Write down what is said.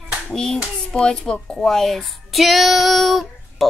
Wii Sports requires two.